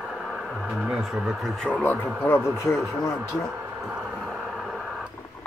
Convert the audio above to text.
Innesco perché c'ho l'altro apparato acceso un attimo.